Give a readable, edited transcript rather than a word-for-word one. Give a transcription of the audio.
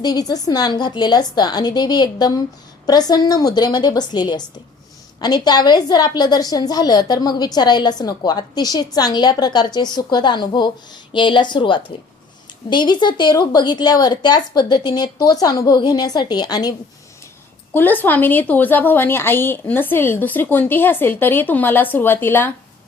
देवीचं स्नान घातलेलं असतं आणि देवी एकदम प्रसन्न मुद्रेमध्ये बसलेली असते. आणि त्यावेळेस जर आपलं दर्शन झालं तर मग विचारायलाच नको, अतिशय चांगल्या प्रकारचे सुखद अनुभव यायला सुरुवात होईल. देवीचं ते रूप बघितल्यावर त्याच पद्धतीने तोच अनुभव घेण्यासाठी आणि कुलस्वामिनी तुळजाभवानी आई नसेल, दुसरी कोणतीही असेल तरी तुम्हाला सुरुवातीला.